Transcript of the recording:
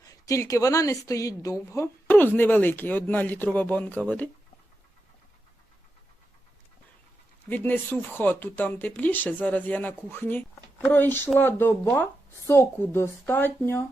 Тільки вона не стоїть довго. Мороз невеликий, 1 літрова банка води. Віднесу в хату, там тепліше, зараз я на кухні. Пройшла доба, соку достатньо.